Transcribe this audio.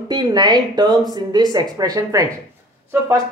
29 terms in this expression, friends. So first